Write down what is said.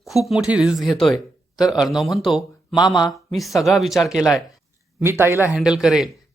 खूप मोठी रिस्क घेतोय. तर अर्णव म्हणतो, मामा, मी सगळा विचार केलाय, मी ताईला हँडल करेल.